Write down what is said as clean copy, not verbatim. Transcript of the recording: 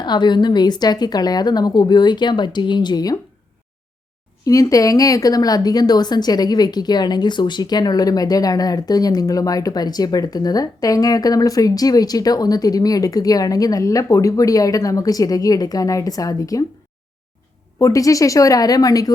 അവയൊന്നും വേസ്റ്റാക്കി കളയാതെ നമുക്ക് ഉപയോഗിക്കാൻ പറ്റുകയും ചെയ്യും. ഇനി തേങ്ങയൊക്കെ നമ്മൾ അധികം ദിവസം ചിരകി വെക്കുകയാണെങ്കിൽ സൂക്ഷിക്കാനുള്ളൊരു മെത്തേഡാണ് അടുത്തത് ഞാൻ നിങ്ങളുമായിട്ട് പരിചയപ്പെടുത്തുന്നത്. തേങ്ങയൊക്കെ നമ്മൾ ഫ്രിഡ്ജിൽ വെച്ചിട്ട് ഒന്ന് തിരുമ്മി എടുക്കുകയാണെങ്കിൽ നല്ല പൊടി പൊടിയായിട്ട് നമുക്ക് ചിരകി എടുക്കാനായിട്ട് സാധിക്കും. പൊട്ടിച്ച ശേഷം ഒരു അരമണിക്കൂർ.